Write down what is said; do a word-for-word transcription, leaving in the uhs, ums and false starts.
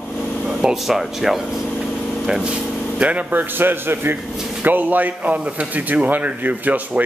Both sides, yeah. Yes. And Dannenberg says if you go light on the fifty-two hundred, you've just wasted.